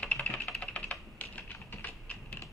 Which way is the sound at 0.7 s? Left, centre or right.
Left.